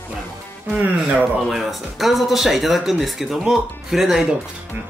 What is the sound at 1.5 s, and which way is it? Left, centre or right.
Speech, centre.